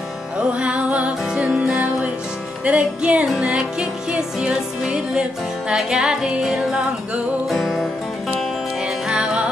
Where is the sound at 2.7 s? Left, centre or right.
Right.